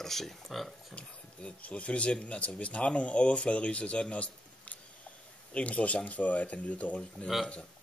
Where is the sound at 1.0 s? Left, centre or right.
Left.